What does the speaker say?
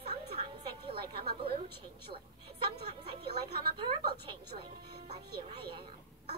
Sometimes I feel like I'm a blue changeling. Sometimes I feel like I'm a purple changeling. But here I am, a